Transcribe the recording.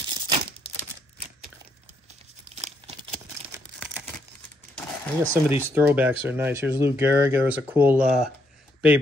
I guess some of these throwbacks are nice. Here's Lou Gehrig. There was a cool Babe